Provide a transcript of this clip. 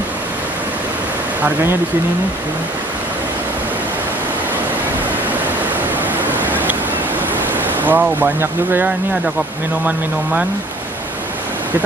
Harganya di sini nih. Wow, banyak juga ya. Ini ada minuman-minuman. Kita